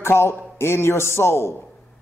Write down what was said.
Caught in your soul.